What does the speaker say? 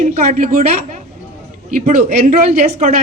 కార్డులు కూడా ఇప్పుడు ఎన్రోల్ చేసుకోవడానికి.